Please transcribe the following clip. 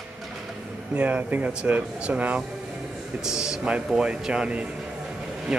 Yeah, I think that's it. So now it's my boy Johnny.